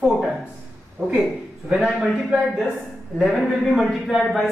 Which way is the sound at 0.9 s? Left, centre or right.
Right.